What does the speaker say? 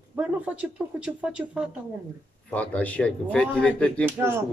Bă, nu face procul ce face fata, omule. Fata așa e, că fetele tot timpul cu.